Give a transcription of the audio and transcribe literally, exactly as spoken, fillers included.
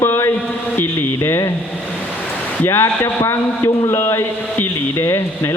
เบยอีหลีเด อยากจะฟังจุงเลยอีหลีเดไหน.